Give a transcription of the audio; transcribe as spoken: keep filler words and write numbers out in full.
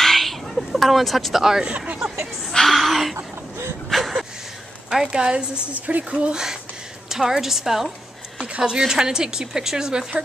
Hi. I don't want to touch the art. Hi. Alright guys, this is pretty cool. Tara just fell because we were trying to take cute pictures with her.